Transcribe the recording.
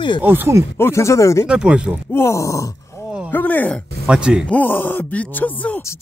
손. 괜찮아요, 형님? 날 뻔했어. 우와. 형님. 봤지? 우와, 미쳤어.